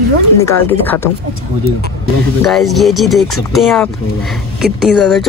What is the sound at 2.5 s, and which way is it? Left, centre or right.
Speech, centre.